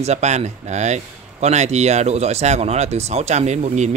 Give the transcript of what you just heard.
Japan này. Đấy. Con này thì độ dọi xa của nó là từ 600 đến 1000 m.